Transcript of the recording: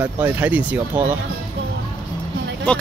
我哋睇電視個棵咯。不過。